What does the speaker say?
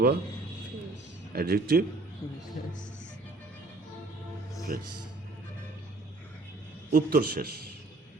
Adjective phrase. উত্তর শেষ।